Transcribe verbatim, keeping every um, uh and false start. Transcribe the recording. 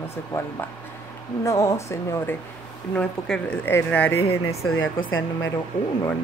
No sé cuál más. No, señores, no es porque el Aries en el zodiaco sea el número uno.